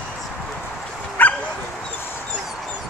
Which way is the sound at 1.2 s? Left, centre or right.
Left.